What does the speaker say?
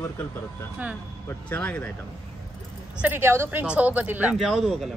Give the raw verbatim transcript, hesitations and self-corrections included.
ವರ್ಕಲ್ಲಿ ಬರುತ್ತೆ. ಹ್ಮ್ ಬಟ್ ಚೆನ್ನಾಗಿದೆ item. Sir, ಇದು ಯಾವುದು ಪ್ರಿಂಟ್ಸ್ ಹೋಗೋದಿಲ್ಲ? ಪ್ರಿಂಟ್ ಯಾವುದು ಹೋಗಲ್ಲ.